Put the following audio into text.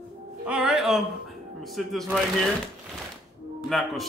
All right, I'm gonna sit this right here. I'm not gonna.